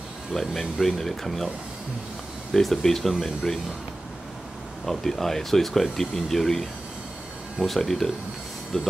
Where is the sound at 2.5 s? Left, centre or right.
Centre.